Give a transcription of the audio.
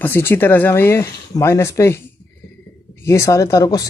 बस इसी तरह से हमें ये माइनस पे ही ये सारे तारों को।